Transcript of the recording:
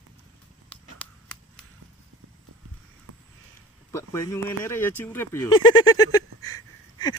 Bak banyu ngene rek ya urip yo.